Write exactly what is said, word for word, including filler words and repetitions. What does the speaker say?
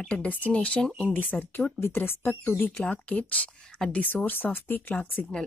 At a destination in the circuit with respect to the clock edge at the source of the clock signal.